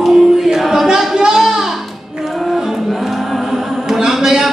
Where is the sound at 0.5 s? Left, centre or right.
Centre.